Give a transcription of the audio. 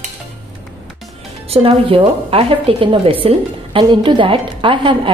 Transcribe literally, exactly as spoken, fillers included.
So now here I have taken a vessel and into that I have